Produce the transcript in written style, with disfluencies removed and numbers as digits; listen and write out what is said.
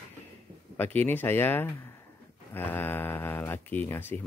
Pagi ini saya lagi ngasih